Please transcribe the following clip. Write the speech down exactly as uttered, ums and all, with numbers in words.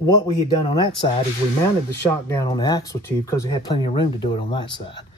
What we had done on that side is we mounted the shock down on the axle tube because we had plenty of room to do it on that side.